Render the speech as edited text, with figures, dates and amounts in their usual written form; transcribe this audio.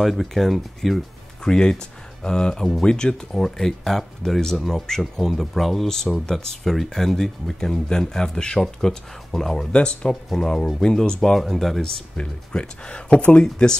We can here create a widget or a app. There is an option on the browser, so that's very handy. We can then have the shortcut on our desktop, on our Windows bar, and that is really great. Hopefully this